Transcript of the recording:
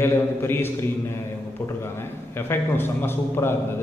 வந்து பெரிய ஸ்க்ரீன் இவங்க போட்டிருக்காங்க. எஃபெக்ட்டும் செம்ம சூப்பராக இருந்தது.